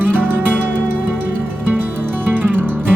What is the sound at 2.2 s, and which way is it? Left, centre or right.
Music, right.